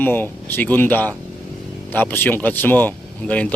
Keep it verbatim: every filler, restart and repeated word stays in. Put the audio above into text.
Mo, segunda, tapos yung clutch mo. Ganito.